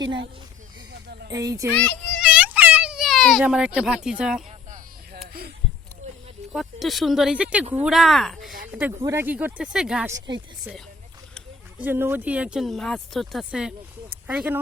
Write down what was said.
নাই। এই যে আমার একটা ভাতিজা, কত সুন্দর। এই যে একটা ঘোড়া কি করতেছে, ঘাস খাইতেছে। এই যে নদী, একজন মাছ ধরতেছে। আর এখানে।